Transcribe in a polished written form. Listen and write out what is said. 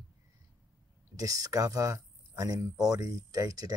Discover and embody day-to-day.